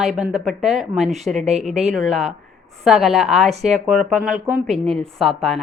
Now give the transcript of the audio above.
ബന്ധപ്പെട്ട് മനുഷ്യരുടെ ഇടയിലുള്ള സകല ആശയക്കുഴപ്പങ്ങൾക്കും പിന്നിൽ സാത്താനാണ്.